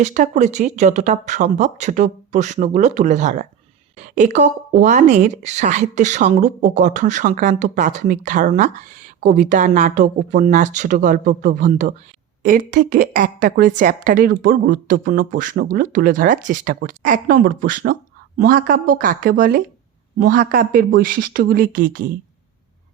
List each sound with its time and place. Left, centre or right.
0.0 s a woman's voice: right